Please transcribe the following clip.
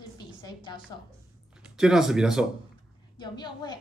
比谁比较瘦？建造师比较瘦。有没有为